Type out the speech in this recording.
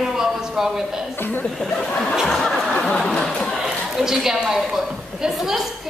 Know what was wrong with this. But you get my point. This list.